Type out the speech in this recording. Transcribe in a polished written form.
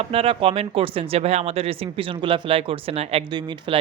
আপনারা কমেন্ট করছেন যে ভাই আমাদের রেসিং পিজনগুলো ফ্লাই করছে না, 1-2 মিনিট ফ্লাই।